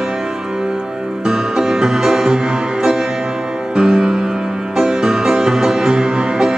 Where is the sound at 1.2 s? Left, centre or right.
Centre.